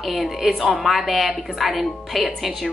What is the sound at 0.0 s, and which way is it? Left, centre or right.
A woman's voice, centre.